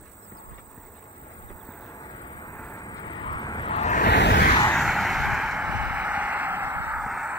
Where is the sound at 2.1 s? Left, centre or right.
Left.